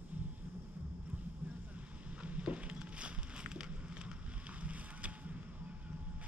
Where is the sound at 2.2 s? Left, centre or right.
Right.